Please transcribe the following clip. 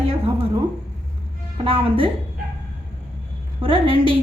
தான் வரும். இப்போ நான் வந்து ஒரு 2.